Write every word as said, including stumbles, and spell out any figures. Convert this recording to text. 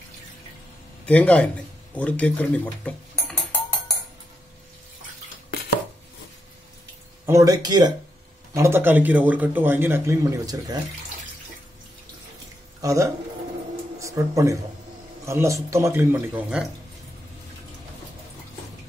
தேங்காய் எண்ணெய் ஒரு தேக்கரண்டி மட்டும். நம்மளுடைய கீரை, மணத்தக்காளி கீரை ஒரு கட்டு வாங்கி நான் க்ளீன் பண்ணி வச்சுருக்கேன். அதை ஸ்ப்ரெட் பண்ணிடுறோம். நல்லா சுத்தமாக க்ளீன் பண்ணிக்கோங்க.